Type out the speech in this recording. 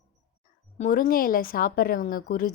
முருங்கை இலை சாப்பிட்றவங்க.